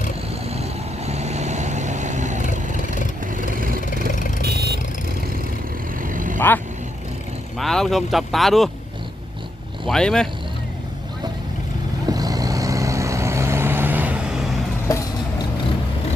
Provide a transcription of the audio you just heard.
มาแล้วผู้ชมจับตาดู ไหวไหม